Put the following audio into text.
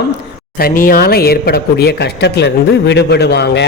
சனியால ஏற்படக்கூடிய கஷ்டத்துல இருந்து விடுபடுவாங்க.